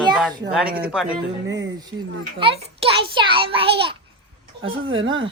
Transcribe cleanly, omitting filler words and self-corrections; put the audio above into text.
गाणी किती पाठ आहे तुझी? नेशील का? असंच आहे ना?